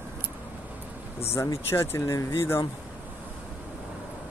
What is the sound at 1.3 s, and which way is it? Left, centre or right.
Speech, left.